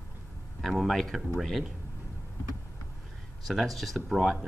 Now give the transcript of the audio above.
And we'll make it red. So that's just the brightness.